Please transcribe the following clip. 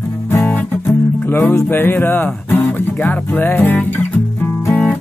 Close beta, well, you gotta play.